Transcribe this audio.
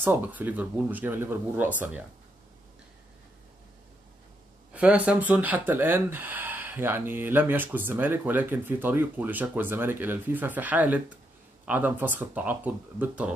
سابق في ليفربول، مش جاي من ليفربول رأسا يعني. فسامسون حتى الآن يعني لم يشكو الزمالك، ولكن في طريقه لشكوى الزمالك إلى الفيفا في حالة عدم فسخ التعاقد بالتراضي.